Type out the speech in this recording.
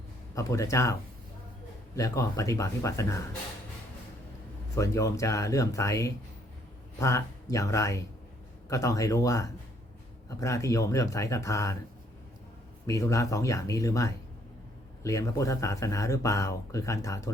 พระพุทธเจ้า แล้วก็ปฏิบัติวิปัสสนา ส่วนโยมจะเลื่อมใสพระอย่างไร ก็ต้องให้รู้ว่า พระที่โยมเลื่อมใสศรัทธา มีธุระสองอย่างนี้หรือไม่ เรียนพระพุทธศาสนาหรือเปล่า คือคันถธุ